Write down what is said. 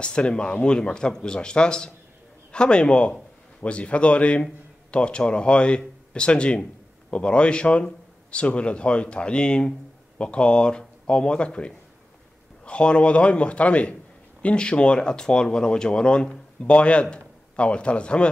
از سن معمول مکتب گذشته است، همه ما وظیفه داریم تا چاره های بسنجیم و برایشان سهولت های تعلیم و کار آماده کنیم. خانواده های محترم این شمار اطفال و نوجوانان باید اولتر از همه.